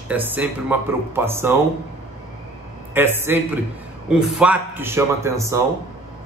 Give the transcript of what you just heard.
É sempre uma preocupação, é sempre um fato que chama atenção.